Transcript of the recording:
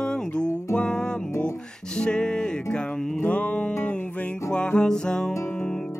O amor chega, não vem com a razão.